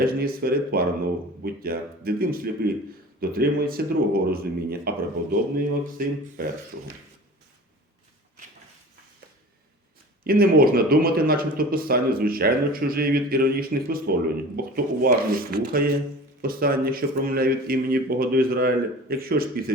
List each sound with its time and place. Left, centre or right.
0.0 s speech: right
10.2 s speech: right